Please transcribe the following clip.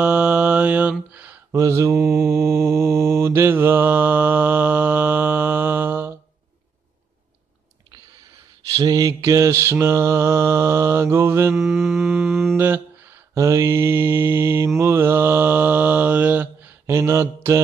Narayan Vasudeva. Shri Krishna Govinda Hari Murare.